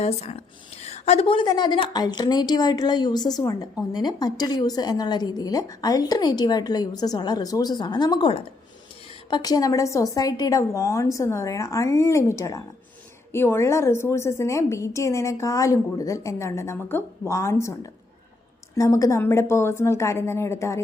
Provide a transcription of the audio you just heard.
ആണ്. അതുപോലെ തന്നെ അതിന് അൾട്ടർനേറ്റീവായിട്ടുള്ള യൂസസും ഉണ്ട്. ഒന്നിന് മറ്റൊരു യൂസ് എന്നുള്ള രീതിയിൽ അൾട്ടർനേറ്റീവായിട്ടുള്ള യൂസസ് ഉള്ള റിസോഴ്സസ് ആണ് നമുക്കുള്ളത്. പക്ഷേ നമ്മുടെ സൊസൈറ്റിയുടെ വാണ്ട്സ് എന്ന് പറയുന്നത് അൺലിമിറ്റഡ് ആണ്. ഈ ഉള്ള റിസോഴ്സസിനെ ബീറ്റ് ചെയ്യുന്നതിനേക്കാളും കൂടുതൽ എന്തുണ്ട്? നമുക്ക് വാണ്ട്സ് ഉണ്ട്. നമുക്ക് നമ്മുടെ പേഴ്സണൽ കാര്യം തന്നെ എടുത്താൽ.